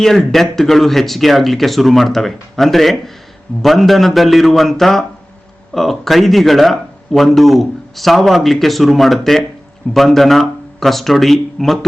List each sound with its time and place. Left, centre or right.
0.2 s speech: centre